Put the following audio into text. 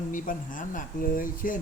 มีปัญหาหนักเลย เช่น